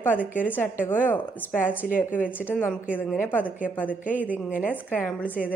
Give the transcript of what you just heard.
പതുക്കെ ഒരു ചട്ടകയോ സ്പാച്ചിലയോ ഒക്കെ വെച്ചിട്ട് നമുക്കിതിങ്ങനെ പതുക്കെ പതുക്കെ ഇതിങ്ങനെ സ്ക്രാമ്പിൾ ചെയ്ത്.